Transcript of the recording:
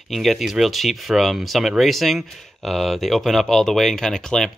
You can get these real cheap from Summit Racing. They open up all the way and kind of clamp